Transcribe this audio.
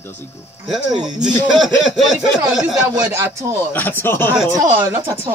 Does it go? Hey. No. For the first time I use that word at all. At all. At all. Not at all.